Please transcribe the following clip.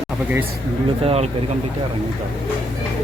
അപ്പോൾ ഗൈസ്, ഇവിടുത്തെ ആൾക്കാർ കംപ്ലീറ്റ് ഇറങ്ങിയിട്ടാണ്.